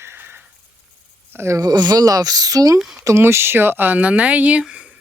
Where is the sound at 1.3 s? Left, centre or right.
Right.